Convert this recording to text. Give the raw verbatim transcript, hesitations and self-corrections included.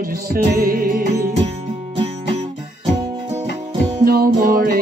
You say. No more.